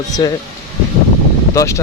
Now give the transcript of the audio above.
হচ্ছে 10টা।